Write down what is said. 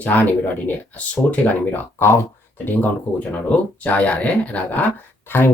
ကြားနေပြီးတော့ ဒီနေ့ အဆိုးထဲကနေပြီးတော့ ကောင်းသတင်းကောင်းတစ်ခုကို ကျွန်တော်တို့ကြားရတယ်။ အဲ့ဒါက ထိုင်း